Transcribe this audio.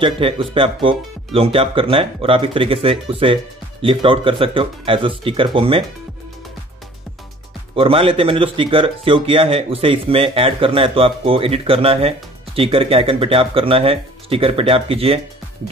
है उस पर आपको लॉन्ग टैप करना है और आप इस तरीके से उसे लिफ्ट आउट कर सकते हो as a sticker form में। और मान लेते हैं मैंने जो स्टिकर सेव किया है उसे इसमें ऐड करना है, तो आपको एडिट करना है, स्टिकर के आइकन पे टैप करना है, स्टिकर पे टैप कीजिए।